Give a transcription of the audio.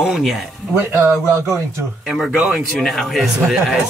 Own yet. We are going to. And we're going to now, is what it is.